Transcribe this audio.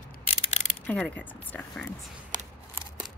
I gotta cut some stuff, friends.